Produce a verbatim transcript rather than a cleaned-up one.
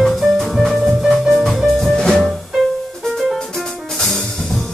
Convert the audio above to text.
(no speech)